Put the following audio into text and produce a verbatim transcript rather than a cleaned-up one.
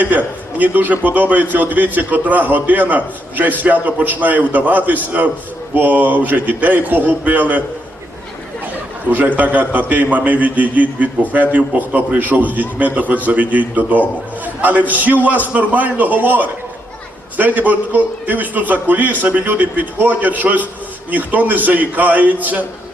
Мені дуже подобається, от дивіться, котра година, вже свято починає вдаватися, бо вже дітей погубили. Вже така тати й мами, відійдіть від буфетів, бо хто прийшов з дітьми, то хоч заведіть додому. Але всі у вас нормально говорять. Знаєте, бо тако, дивись, тут за кулісами люди підходять, щось, ніхто не заїкається.